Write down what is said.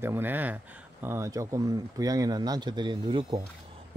때문에 조금 부양에는 난초들이 누렇고.